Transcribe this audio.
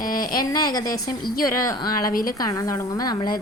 എണ്ണ ഏകദേശം ഈ ഒരു അളവിൽ കാണാൻ തുടങ്ങുമ്പോൾ നമ്മൾ